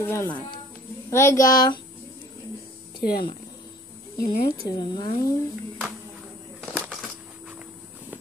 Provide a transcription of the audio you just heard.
צבעי מים. רגע. צבעי מים. הנה צבעי מים.